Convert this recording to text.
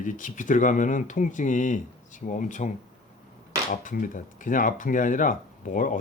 이게 깊이 들어가면은 통증이 지금 엄청 아픕니다. 그냥 아픈 게 아니라.